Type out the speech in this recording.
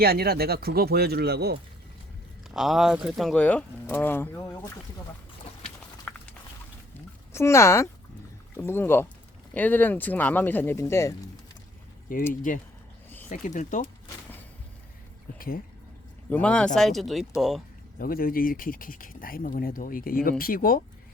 아니라 내가 그거 보여주려고. 아, 그랬던 거예요? 어. 요것도 찍어봐. 풍란 묵은 거. 얘네들은 지금 아마미 단엽인데. 얘 이제 새끼들도 이렇게 나오기도 요만한 사이즈도 이뻐. 여기도 이제 이렇게 이렇게 이렇게 나이 먹은 애도 이게 이거 피고.